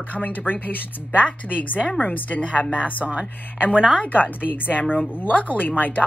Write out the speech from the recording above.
Coming to bring patients back to the exam rooms didn't have masks on. And when I got into the exam room, luckily my